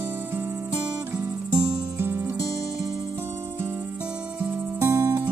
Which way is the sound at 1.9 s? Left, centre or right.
Right.